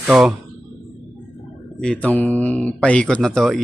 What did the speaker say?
Itong paikot na to.